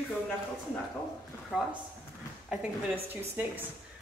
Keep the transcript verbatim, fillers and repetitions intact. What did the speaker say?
Go knuckle to knuckle across. I think of it as two snakes.